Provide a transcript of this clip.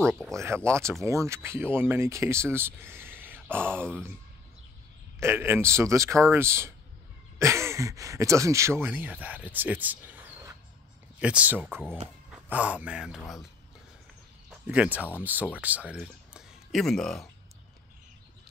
It had lots of orange peel in many cases. And so this car is, it doesn't show any of that. It's so cool. Oh man, you can tell I'm so excited. Even the